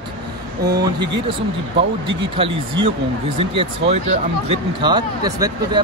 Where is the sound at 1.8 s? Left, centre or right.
Right.